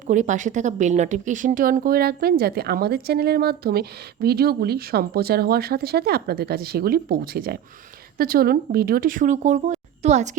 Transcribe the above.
করে পাশে থাকা বেল নোটিফিকেশনটি অন করে রাখবেন, যাতে আমাদের চ্যানেলের মাধ্যমে ভিডিওগুলি সম্প্রচার হওয়ার সাথে সাথে আপনাদের কাছে সেগুলি পৌঁছে যায়। তো চলুন ভিডিওটি শুরু করব। তো আজকে।